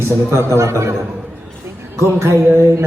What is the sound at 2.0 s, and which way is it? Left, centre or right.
Speech, right.